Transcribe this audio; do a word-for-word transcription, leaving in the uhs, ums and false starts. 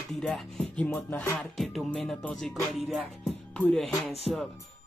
दिरा। हिम्मत नहार केटो, मेहनत अझै गरिराख। Put your hands up.